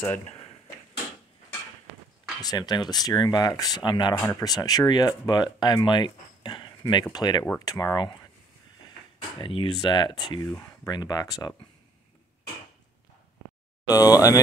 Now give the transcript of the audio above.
Said the same thing with the steering box. I'm not 100% sure yet, but I might make a plate at work tomorrow and use that to bring the box up. So I